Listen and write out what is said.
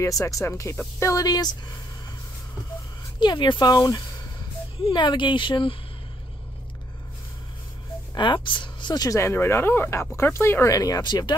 XM capabilities. You have your phone, navigation, apps such as Android Auto or Apple CarPlay or any apps you have